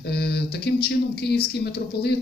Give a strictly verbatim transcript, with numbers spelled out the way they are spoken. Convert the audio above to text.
Таким чином, київський митрополит